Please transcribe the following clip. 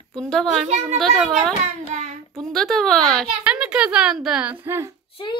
Bunda var mı? Bunda da var. Kazandım. Bunda da var. Sen mi kazandın? Heh. Şey.